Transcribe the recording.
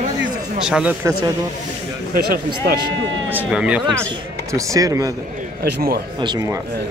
شحال هاد ثلاثة هادو؟ 15. 750. تسير ماذا؟ أجموع. أجموع.